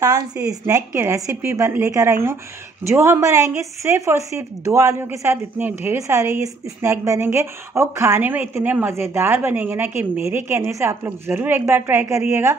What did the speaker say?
से स्नैक की रेसिपी लेकर आई हूँ, जो हम बनाएंगे सिर्फ और सिर्फ 2 आलूओं के साथ। इतने ढेर सारे ये स्नैक बनेंगे और खाने में इतने मज़ेदार बनेंगे ना कि मेरे कहने से आप लोग ज़रूर एक बार ट्राई करिएगा।